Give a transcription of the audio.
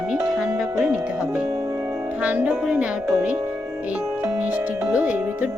ঠান্ডা করে নিতে হবে। ঠান্ডা করে নেওয়ার পরে এই মিষ্টিগুলো এর ভিতর।